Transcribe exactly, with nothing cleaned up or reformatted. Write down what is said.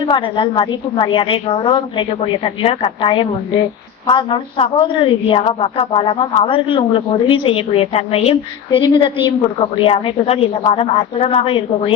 செயல்பாடுகளால் மதிப்பு, மரியாதை, கௌரவம் கிடைக்கக்கூடிய தன்மைகள் கட்டாயம் உண்டு. அதனோடு சகோதர ரீதியாக பக்க பலமும் அவர்கள் உங்களுக்கு உதவி செய்யக்கூடிய தன்மையும் பெருமிதத்தையும் கொடுக்கக்கூடிய அமைப்புகள் இந்த மாதம் அற்புதமாக இருக்கக்கூடிய.